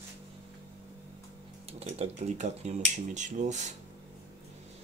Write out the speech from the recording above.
Tutaj tak delikatnie musi mieć luz.